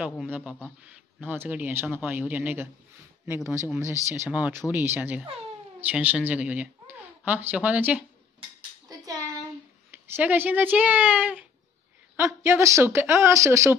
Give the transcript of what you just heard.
照顾我们的宝宝。然后这个脸上的话有点那个东西，我们再想想办法处理一下这个全身这个有点。好，小花再见。再见。小可心再见。啊，要个手跟啊手。